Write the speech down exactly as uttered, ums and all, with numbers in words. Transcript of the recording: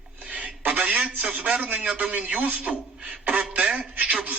Подається звернення до Мін'юсту про те, щоб